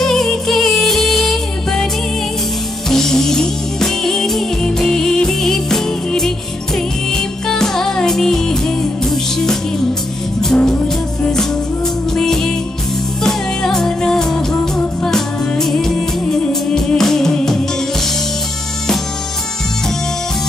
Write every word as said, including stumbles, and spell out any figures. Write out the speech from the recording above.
के लिए बने। तेरी मेरी मेरी तेरी प्रेम कहानी है मुश्किल, दो लफ्जों में ये बयां ना हो पाए।